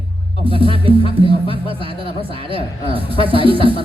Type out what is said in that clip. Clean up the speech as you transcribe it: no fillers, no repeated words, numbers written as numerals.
เอากันห้าเป็นคำเดี๋ยวเอาฟังภาษาแต่ละภาษาเนี่ยภาษาอีสาน